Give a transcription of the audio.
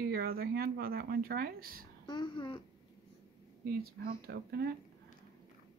Do your other hand while that one dries. Mm-hmm. You need some help to open it?